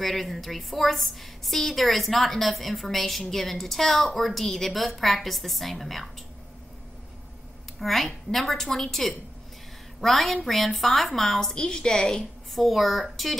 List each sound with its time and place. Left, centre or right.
0.0 s a woman's voice: centre
7.8 s a woman's voice: centre
11.5 s a woman's voice: centre
12.5 s a woman's voice: centre